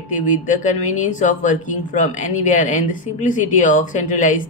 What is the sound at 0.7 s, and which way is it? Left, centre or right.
Speech, left.